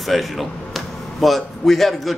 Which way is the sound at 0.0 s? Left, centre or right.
Centre.